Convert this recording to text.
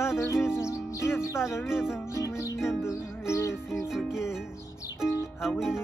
By the rhythm, give by the rhythm, remember if you forget how we.